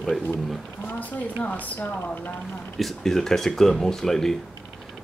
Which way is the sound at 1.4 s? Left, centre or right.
Left.